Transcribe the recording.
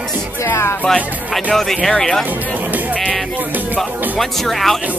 Yeah. But I know the area, but once you're out and